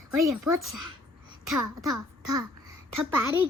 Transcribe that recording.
올려보자. 더, 더, 더, 더 빠르게.